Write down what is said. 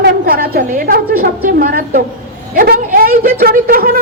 করা চলে, এটা হচ্ছে সবচেয়ে মারাত্মক। এবং এই যে চরিত্র হনন।